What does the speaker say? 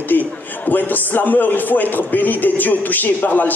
Pour être slameur, il faut être béni des dieux, touché par l'alchimie.